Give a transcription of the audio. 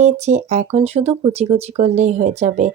নিয়েছি, এখন শুধু কুচি কুচি করলেই হয়ে যাবে।